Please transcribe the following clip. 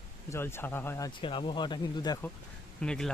জল ছাড়া হয়। আজকের আবহাওয়াটা কিন্তু দেখো মেঘলা।